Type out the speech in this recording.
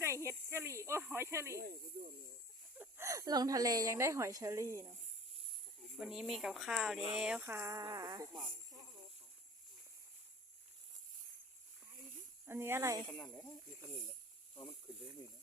ได้เห็ดเชอรี่โอ้ยหอยเชอรี่ ลงทะเลยังได้หอยเชอรี่เนาะ วันนี้มีกับข้าวแล้วค่ะ อันนี้อะไร ขนาดแหละมีขนาดแหละเพราะมันขึ้นได้นี่นะ